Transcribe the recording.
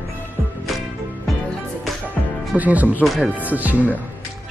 我觉得他贼帅。木星什么时候开始刺青的？